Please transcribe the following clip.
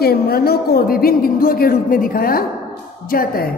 के मानों को विभिन्न बिंदुओं के रूप में दिखाया जाता है।